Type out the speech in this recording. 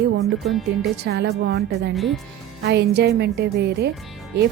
వండుకొని తింటే చాలా బాగుంటుందండి. ఆ ఎంజాయ్మెంటే వేరే. ఏ.